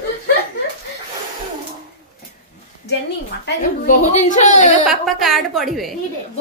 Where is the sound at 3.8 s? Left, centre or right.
Left.